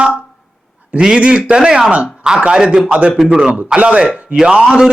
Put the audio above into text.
രീതിയിൽ തന്നെയാണ് ആ കാര്യത്തിൽ അത് പിന്തുടരുന്നത്. അല്ലാതെ യാതൊരു